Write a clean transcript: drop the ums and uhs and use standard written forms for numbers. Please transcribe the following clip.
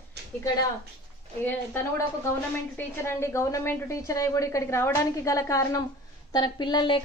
ఇక్కడ తను కూడా ఒక గవర్నమెంట్ టీచర్ అండి. గవర్నమెంట్ టీచర్ అయి కూడా ఇక్కడికి రావడానికి గల కారణం తనకు పిల్లలు లేక.